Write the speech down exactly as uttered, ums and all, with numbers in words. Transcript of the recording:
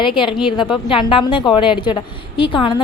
താഴേക്ക് ഇറങ്ങിയിരുന്നപ്പം രണ്ടാമത്തെ കോട അടിച്ചു കേട്ടോ. ഈ കാണുന്ന.